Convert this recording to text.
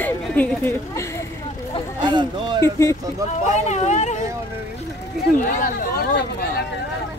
A las 2 sonó el pavo y el Teo le dice.